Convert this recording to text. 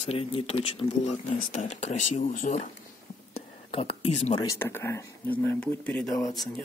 Средний точно булатная сталь. Красивый узор. Как изморозь такая. Не знаю, будет передаваться, нет.